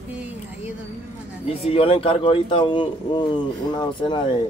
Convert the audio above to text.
Sí, ahí dormimos. Y si yo le encargo ahorita una docena de